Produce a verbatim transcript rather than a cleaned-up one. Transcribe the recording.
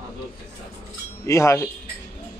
И.